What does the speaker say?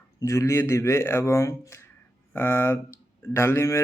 ঝুলিয়ে দিবে এবং ডালিমের।